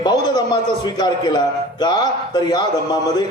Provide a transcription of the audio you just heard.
बौद्ध धम्माचा स्वीकार केला. का? तर या धम्मामध्ये.